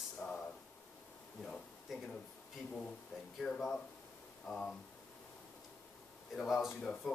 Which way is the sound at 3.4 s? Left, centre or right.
Centre.